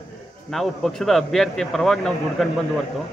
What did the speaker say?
ನಾವು ಪಕ್ಷದ ಅಭ್ಯರ್ಥಿಯ ಪರವಾಗಿ ನಾವು ದುಡ್ಕೊಂಡು ಬಂದು ಹೊರತು.